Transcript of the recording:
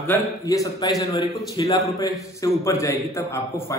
अगर ये 27 जनवरी को 6 लाख रुपए से ऊपर जाएगी तब आपको